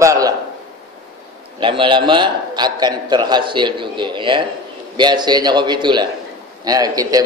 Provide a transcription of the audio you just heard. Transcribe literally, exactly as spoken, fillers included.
Sabarlah. Lama-lama akan terhasil juga, ya. Biasanya orang itulah. Ha, kita.